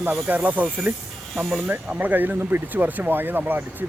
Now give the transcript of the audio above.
നവകേരള സദസ്സിൽ നമ്മളെ കയ്യിൽ നിന്നും പിടിച്ച് പറിച്ച് വാങ്ങി നമ്മൾ അടിച്ച്.